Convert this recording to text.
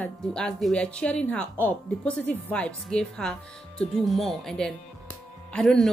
As they were cheering her up, the positive vibes gave her to do more. And then I don't know.